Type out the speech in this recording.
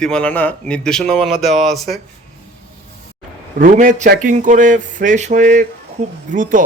নীতিমালা না, নির্দেশনামালা দেওয়া আছে। রুমে চেকিং করে ফ্রেশ হয়ে খুব দ্রুত।